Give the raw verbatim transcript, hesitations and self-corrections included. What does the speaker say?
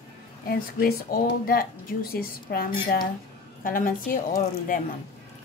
And squeeze all the juices from the calamansi or lemon.